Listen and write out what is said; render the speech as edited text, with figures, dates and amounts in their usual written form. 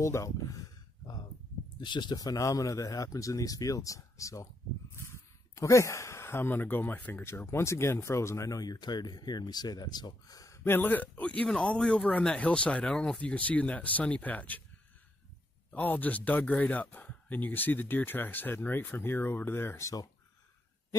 Out. It's just a phenomena that happens in these fields. So, okay, I'm gonna go. My fingers are once again frozen. I know you're tired of hearing me say that. So, man, look at even all the way over on that hillside. I don't know if you can see in that sunny patch, all just dug right up, and you can see the deer tracks heading right from here over to there. So.